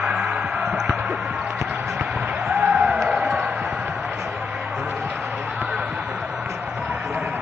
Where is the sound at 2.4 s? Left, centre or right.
Centre.